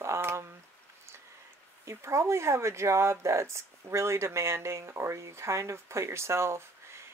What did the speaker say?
You probably have a job that's really demanding, or you kind of put yourself